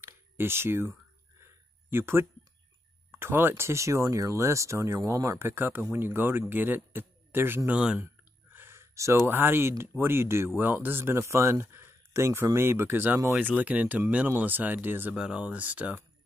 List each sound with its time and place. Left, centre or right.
0.0 s a sound: right
3.1 s speech: right
5.5 s a man's voice: right
7.7 s speech: centre
8.0 s a sound: right
8.9 s speech: right
15.1 s speech: centre